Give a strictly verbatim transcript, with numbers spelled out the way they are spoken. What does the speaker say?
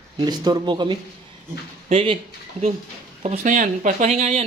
Disturbo kami. Baby, doon. Tapos na yan. Papahinga yan.